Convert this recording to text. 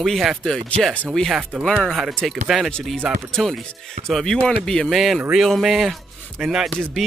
We have to adjust and we have to learn how to take advantage of these opportunities. So if you want to be a man, a real man, and not just be